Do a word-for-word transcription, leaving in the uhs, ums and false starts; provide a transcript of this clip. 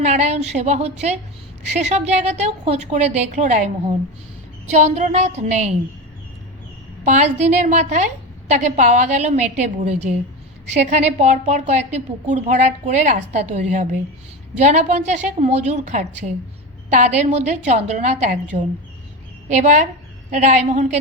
নারায়ণ সেবা হচ্ছে সেসব জায়গাতেও খোঁজ করে দেখল রায়মোহন। চন্দ্রনাথ নেই। পাঁচ দিনের মাথায় তাকে পাওয়া গেল মেটে বুড়েজে। সেখানে পরপর কয়েকটি পুকুর ভরাট করে রাস্তা তৈরি হবে। জনাপঞ্চাশেক মজুর খাটছে, তাদের মধ্যে চন্দ্রনাথ একজন। এবার রায়মোহনকে।